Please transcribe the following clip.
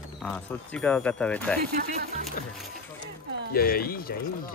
ああ、そっち側が食べたい。いやいや、いいじゃん、いいじゃん。